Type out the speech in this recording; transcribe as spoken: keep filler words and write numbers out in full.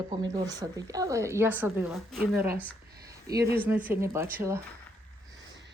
Помідор садить, але я садила і не раз. І різниці не бачила.